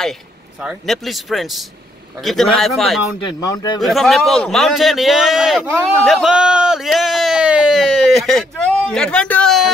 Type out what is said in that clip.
Sorry? Nepalese friends. Give them a high five. Mountain, mountain. We're from Nepal. Mountain, yeah. Nepal, yeah. Kathmandu.